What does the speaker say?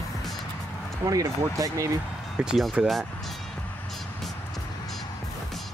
I want to get a Vortec maybe. You're too young for that.